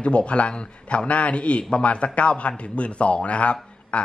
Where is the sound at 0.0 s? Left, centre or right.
Left.